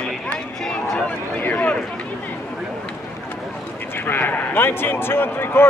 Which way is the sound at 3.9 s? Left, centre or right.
Left.